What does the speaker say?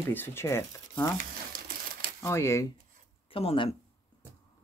For Chip, huh? Are you? Come on then.